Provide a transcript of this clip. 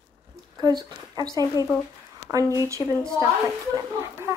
Because I've seen people on YouTube and stuff like that.